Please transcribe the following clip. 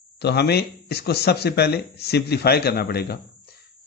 तो हमें इसको सबसे पहले सिंप्लीफाई करना पड़ेगा।